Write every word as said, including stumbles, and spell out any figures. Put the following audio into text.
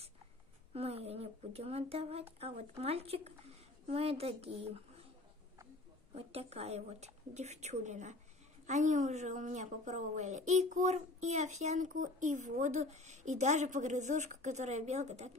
Мы ее не будем отдавать, а вот мальчик мы дадим. Вот такая вот девчулина. Они уже у меня попробовали и корм, и овсянку, и воду, и даже погрызушку, которая белка так.